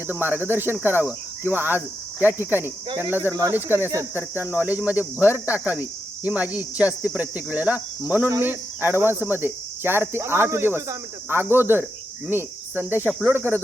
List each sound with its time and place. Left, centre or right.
0.1 s cricket: right